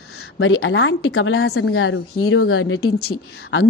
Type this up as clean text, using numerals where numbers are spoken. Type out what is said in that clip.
మరి అలాంటి కమల్ హాసన్ గారు హీరోగా నటించి.